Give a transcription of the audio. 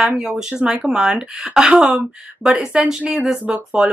Your wish is my command. But essentially this book follows